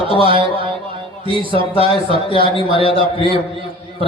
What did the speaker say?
महत्व आहे. ती शब्द आहे सत्य आणि मर्यादा, प्रेम.